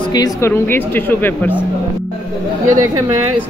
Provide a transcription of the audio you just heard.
Squeeze करूँगी इस tissue paper से। ये देखें, मैं इस।